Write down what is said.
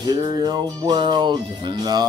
Material world and